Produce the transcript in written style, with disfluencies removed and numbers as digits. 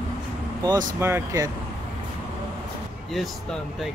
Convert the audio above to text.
Post Market, Houston, Texas.